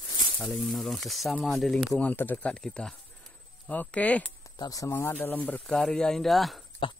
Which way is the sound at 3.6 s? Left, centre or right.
Left.